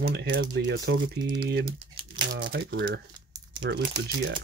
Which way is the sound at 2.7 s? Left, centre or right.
Right.